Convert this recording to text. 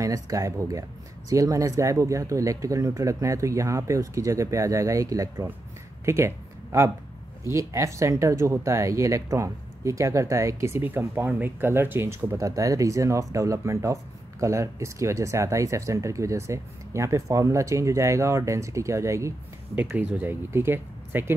गायब हो गया, Cl- गायब हो गया तो इलेक्ट्रिकल न्यूट्रल रखना है, तो यहाँ पे उसकी जगह पे आ जाएगा एक इलेक्ट्रॉन, ठीक है। अब ये F centre जो होता है, ये इलेक्ट्रॉन, ये क्या करता है, किसी भी कंपाउंड में कलर चेंज को बताता है, reason of development of colour इसकी वजह से आता है, इस F centre की वजह से। यहाँ पे फॉर्मूला चेंज हो जाएगा और डेंसिटी क्या हो जाएगी, डिक्रीज हो जाएगी, ठीक है। सेकेंड।